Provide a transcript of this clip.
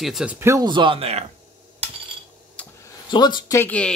It says Pils on there. So let's take a